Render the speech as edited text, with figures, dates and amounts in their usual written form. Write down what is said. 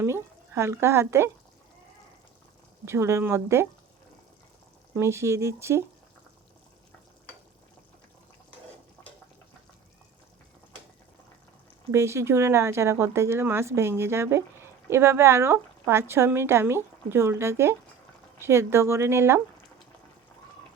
আমি হালকা হাতে ঝোলের মধ্যে মিশিয়ে দিচ্ছি। বেশি জোরে নাড়াচাড়া করতে গেলে মাছ ভেঙে যাবে। এভাবে আরও 5-6 মিনিট আমি ঝোলটাকে সেদ্ধ করে নিলাম।